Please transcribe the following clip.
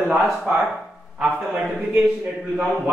The last part, after multiplication it will come.